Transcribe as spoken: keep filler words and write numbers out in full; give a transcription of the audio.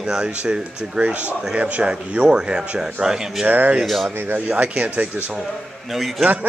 Now you say to grace the Ham Shack, your Ham Shack, right? Ham Shack, yes. There you go. I mean, I can't take this home. No, you can't.